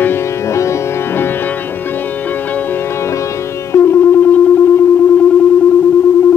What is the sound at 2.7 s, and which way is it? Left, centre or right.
Sitar, left.